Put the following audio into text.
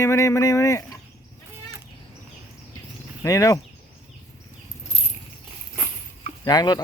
มานี่มานี่มานี่ นี่เร็ว ยางรถ.